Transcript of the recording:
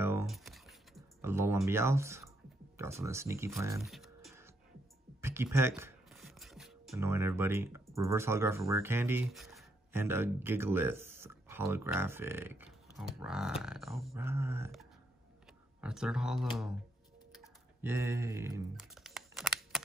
A Alolan Meowth. Got something sneaky plan. Pikipek. Annoying everybody. Reverse holographic rare candy. And a Gigalith holographic. All right, all right. Our third holo. Yay.